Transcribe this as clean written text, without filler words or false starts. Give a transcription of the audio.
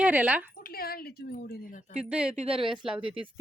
हरेला. कुठली आणली तुम्ही ओढणी आता? ती दरवेळेस लावते तीच.